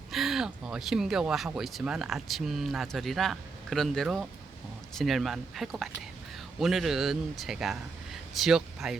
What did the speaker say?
힘겨워하고 있지만 아침 나절이라 그런대로 지낼만 할 것 같아요. 오늘은 제가 지역 바위.